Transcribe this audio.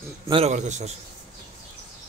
Merhaba arkadaşlar.